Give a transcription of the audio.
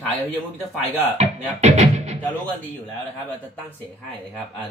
ขายกับพี่ยมุกีตาร์ไฟก็นะครับ จะรู้กันดีอยู่แล้วนะครับเราจะตั้งเสียงให้นะครับ